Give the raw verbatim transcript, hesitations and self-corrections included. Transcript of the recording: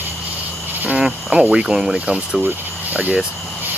Mm, I'm a weakling when it comes to it, I guess.